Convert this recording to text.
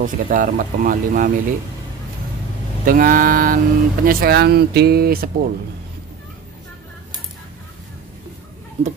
Sekitar 4,5 mili dengan penyesuaian di spool. Untuk